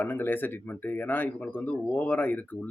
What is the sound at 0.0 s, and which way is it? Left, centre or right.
Speech, left.